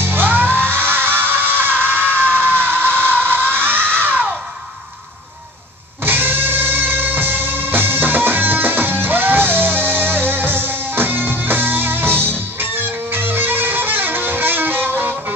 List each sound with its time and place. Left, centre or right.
0.0 s music: right
1.2 s screaming: right
6.0 s music: right